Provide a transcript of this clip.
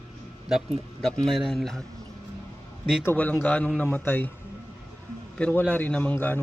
Dap na yan lahat. Dito walang gaanong namatay. Pero wala rin naman gaanong.